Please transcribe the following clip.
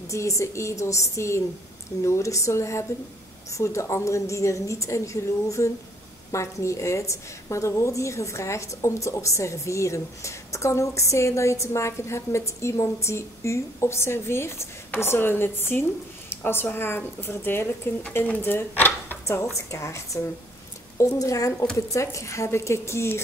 Deze edelsteen nodig zullen hebben. Voor de anderen die er niet in geloven, maakt niet uit. Maar er wordt hier gevraagd om te observeren. Het kan ook zijn dat je te maken hebt met iemand die u observeert. We zullen het zien als we gaan verduidelijken in de tarotkaarten. Onderaan op het dek heb ik hier